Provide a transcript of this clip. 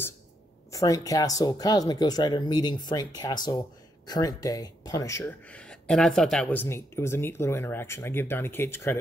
Frank Castle, Cosmic Ghost Rider, meeting Frank Castle, current day Punisher. And I thought that was neat. It was a neat little interaction. I give Donny Cates credit.